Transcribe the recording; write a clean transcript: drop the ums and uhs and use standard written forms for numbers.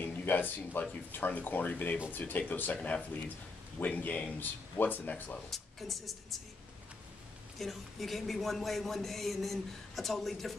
You guys seem like you've turned the corner. You've been able to take those second half leads, win games. What's the next level? Consistency. You know, you can't be one way one day and then a totally different.